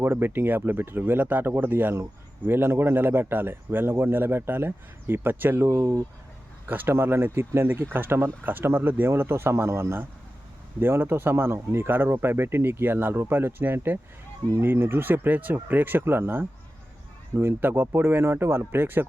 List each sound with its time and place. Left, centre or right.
0.0 s speech: right
5.6 s speech: right
6.7 s speech: right